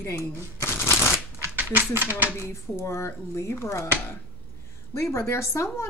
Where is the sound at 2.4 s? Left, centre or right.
Left.